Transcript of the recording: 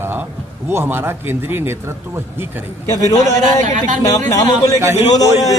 वो हमारा केंद्रीय नेतृत्व ही करेगा। क्या विरोध आ रहा है कि नामों को लेकर विरोध आ रहा है?